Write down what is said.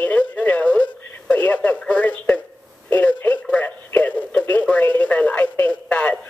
Who knows? But you have to have courage to, you know, take risk and to be brave. And I think that